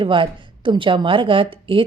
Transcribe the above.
आशीर्वाद तुमच्या मार्गात येत.